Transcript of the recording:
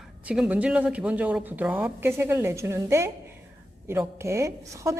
지금 문질러서 기본적으로 부드럽게 색을 내주는데 이렇게 선을